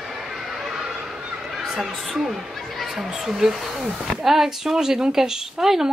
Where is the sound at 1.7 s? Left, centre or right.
Centre.